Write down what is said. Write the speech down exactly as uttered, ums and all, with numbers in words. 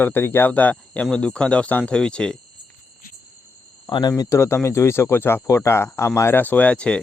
તરીકે આવતા, એમનું દુઃખદ અવસાન થયું છે. અને મિત્રો, તમે જોઈ શકો છો આ ફોટા, આ માયરા સોયા છે.